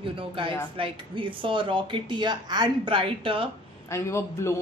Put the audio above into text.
You know, guys, like we saw Rocketeer and Brighter. And we were blown.